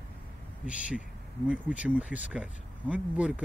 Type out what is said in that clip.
Ищи. Мы учим их искать. Вот Борька.